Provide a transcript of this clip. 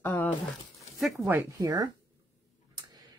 of thick white here.